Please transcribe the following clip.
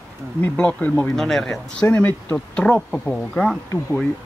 mi blocco il movimento. Non è reattivo. Se ne metto troppo poca, tu puoi